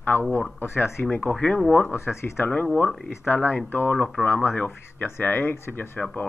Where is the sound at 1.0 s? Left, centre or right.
Left; by 1.8 s centre.